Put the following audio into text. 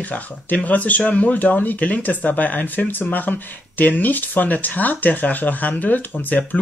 Rache. Dem Regisseur Muldowney gelingt es dabei, einen Film zu machen, der nicht von der Tat der Rache handelt und sehr